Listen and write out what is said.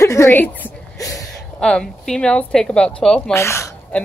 Rates. Females take about 12 months, and